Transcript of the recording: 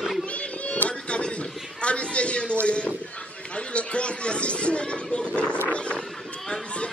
Ari come in. Ari say here no yeah. Ari look across there, see so many bug. Ari say.